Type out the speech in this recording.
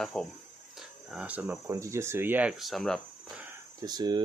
ผม สำหรับคนที่จะซื้อแยกสำหรับ จะซื้อ